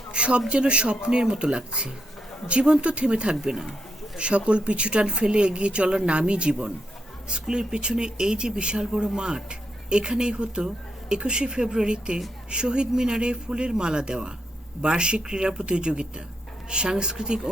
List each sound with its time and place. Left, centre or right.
0.1 s speech: right